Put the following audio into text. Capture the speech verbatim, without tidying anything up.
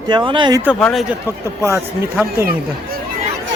तेव्हा ना इथं फाडायच्यात फक्त पाच. मी थांबतो ना इथं.